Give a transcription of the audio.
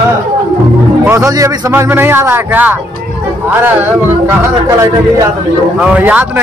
कौशल जी अभी समझ में नहीं आ रहा है क्या? आ रहा है मगर कहाँ रखा आइटम याद नहीं है। याद नहीं।